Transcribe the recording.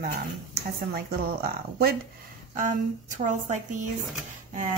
Has some like little wood twirls like these. And